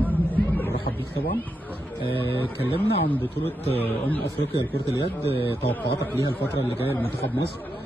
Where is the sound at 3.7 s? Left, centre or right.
Left.